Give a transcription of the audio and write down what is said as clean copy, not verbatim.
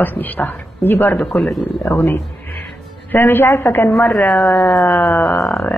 حسني اشتهر، دي برضو كل الأغنية. فمش عارفة كان مرة.